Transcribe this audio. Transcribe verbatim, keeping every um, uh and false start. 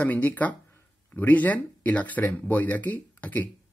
M'indica l'origen i l'extrem. Voy de aquí a aquí.